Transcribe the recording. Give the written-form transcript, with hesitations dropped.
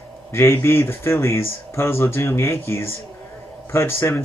JB, the Phillies. Puzzle Doom, Yankees. Pudge 17.